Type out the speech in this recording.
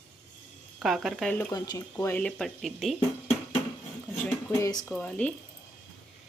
కాకరకాయల్లో కొంచెం ఎక్కువ ఆయిలే పట్టిద్ది, కొంచెం ఎక్కువ వేసుకోవాలి.